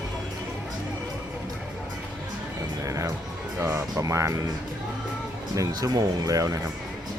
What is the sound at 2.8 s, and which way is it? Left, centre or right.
Music, right.